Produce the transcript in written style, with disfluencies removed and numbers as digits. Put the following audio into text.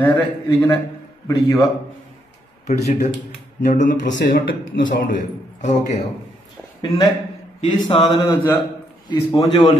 നേരെ ഇതിങ്ങനെ പിടിക്കുക, പിടിച്ചിട്ട് ഇങ്ങോട്ടൊന്ന് പ്രസ് ചെയ്തിട്ട് സൗണ്ട് കേൾക്കും, അത് ഓക്കെ ആവും. പിന്നെ ഈ സാധനം എന്ന് വെച്ചാൽ ഈ സ്പോഞ്ച് പോലെ.